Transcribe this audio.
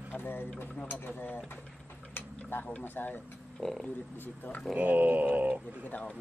Kada ibaratnya kada ada tahu masalah jurit di situ. Oh. Jadi kita kawa.